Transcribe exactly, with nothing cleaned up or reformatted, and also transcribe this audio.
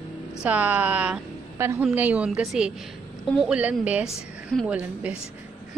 Sa panahon ngayon kasi umuulan, bes. Umuulan, bes.